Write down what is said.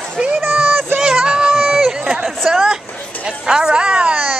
Tina, say hi! Is that Priscilla? That's Priscilla. All right.